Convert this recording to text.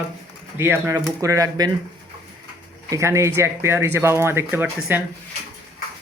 দিয়ে আপনারা বুক করে রাখবেন। এখানে এই যে এক পেয়ার, এই যে বাবা মা দেখতে পারতেছেন।